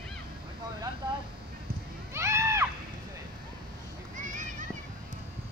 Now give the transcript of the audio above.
Adelantas.